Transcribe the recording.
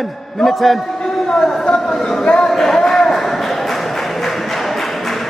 Minute 10.